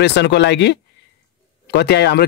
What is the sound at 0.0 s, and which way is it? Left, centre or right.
Speech, left.